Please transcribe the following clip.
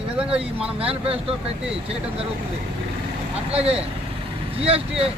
ఈ విధంగా ఈ మన మేనిఫెస్టో పెట్టి చేయడం జరుగుతుంది. అట్లాగే జిఎస్టీ.